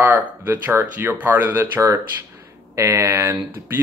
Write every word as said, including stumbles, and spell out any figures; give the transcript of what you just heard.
Are the church, you're part of the church, and be